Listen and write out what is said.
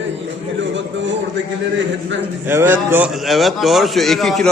2 kilo baklava oradakilere yetmez. Evet, doğru söylüyor. 2 kilo.